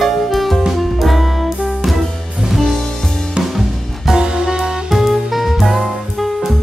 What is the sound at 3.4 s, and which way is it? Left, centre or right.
Music, centre.